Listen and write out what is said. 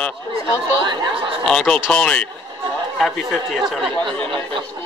Uncle Tony. Happy 50th, Tony.